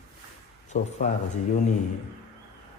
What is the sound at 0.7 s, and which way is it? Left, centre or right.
Speech, centre.